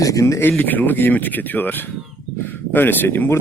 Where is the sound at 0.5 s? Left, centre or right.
Left.